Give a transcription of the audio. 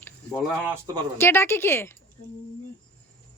বলো এখন আসতে পারবে না। কে ডাকে কে?